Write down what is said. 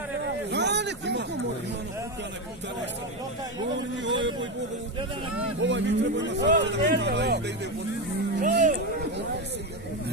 Rani koliko mora. Ima ono puta, ne puta, nešto. On njihov je boj Bogu. Ovaj mi treba ima sad 7 metara i da ide u borbu.